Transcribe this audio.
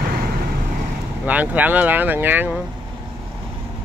ឡើងខ្លាំងឡើងតែងាង។